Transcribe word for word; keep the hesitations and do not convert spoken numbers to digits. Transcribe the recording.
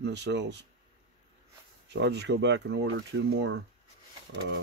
Nacelles. So I'll just go back and order two more uh,